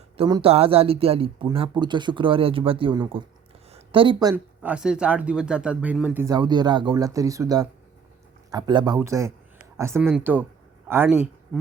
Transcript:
तो म्हणतो, आज आली ती आली, पुन्हा पुढच्या शुक्रवारी अजिबात येऊ नको. तरी पण असेच 8 दिवस जातात. बहीण म्हणते, जाऊ दे, रागवला तरीसुद्धा आपला भाऊच आहे असं म्हणतो. आणि.